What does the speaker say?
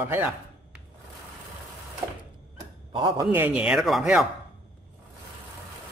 Bạn thấy nè. Đó, vẫn nghe nhẹ đó các bạn thấy không?